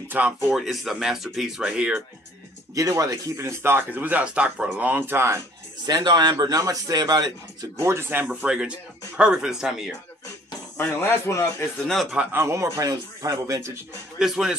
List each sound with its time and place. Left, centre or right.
0.1 s speech: centre
0.5 s speech: centre
2.7 s speech: right
3.4 s speech: right
5.9 s a man's voice: right
6.4 s a man's voice: right
7.8 s speech: right
8.3 s speech: centre
10.8 s speech: left
11.8 s speech: centre
12.3 s speech: right
14.1 s speech: centre